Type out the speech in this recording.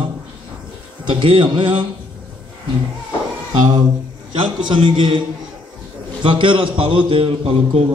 Ta gejam leha. No. A Jankos amenge vakerlas pal o Del, pal okova.